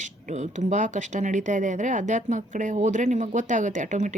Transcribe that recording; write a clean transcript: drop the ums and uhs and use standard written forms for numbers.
ತುಂಬ ಕಷ್ಟ ನಡೀತಾ ಇದೆ ಅಂದರೆ ಅಧ್ಯಾತ್ಮದ ಕಡೆ ಹೋದರೆ ನಿಮಗೆ ಗೊತ್ತಾಗುತ್ತೆ ಆಟೋಮೆಟಿಕ್.